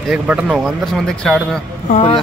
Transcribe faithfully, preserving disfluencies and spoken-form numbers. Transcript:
एक बटन होगा अंदर से, एक साइड में। हाँ।